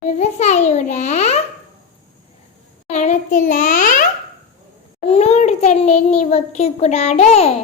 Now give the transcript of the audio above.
விவசாயியோட கிணத்துல உன்னோட தண்ணி நீ வைக்க கூடாது.